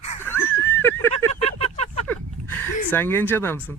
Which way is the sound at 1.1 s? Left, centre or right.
Centre.